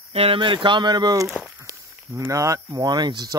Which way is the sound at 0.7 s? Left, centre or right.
Right.